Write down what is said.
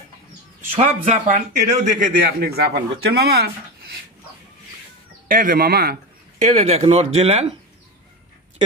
সব জাপান, এটাও দেখে দিই আপনি জাপান, বুঝছেন মামা? এ রে মামা, এ রে দেখেন অরিজিনাল।